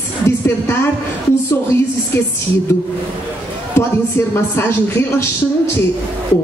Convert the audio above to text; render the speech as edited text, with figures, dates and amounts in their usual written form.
Despertar um sorriso esquecido. Podem ser massagem relaxante ou